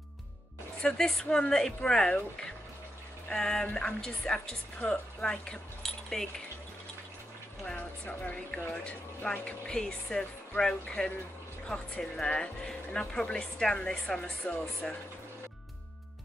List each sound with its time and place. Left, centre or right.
0.8 s speech: centre
3.3 s speech: centre
7.6 s a woman's voice: centre
9.7 s a woman's voice: centre